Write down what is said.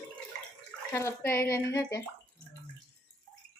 खराब काय निघात्या.